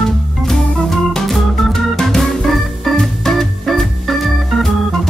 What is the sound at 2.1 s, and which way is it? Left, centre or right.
Organ, centre.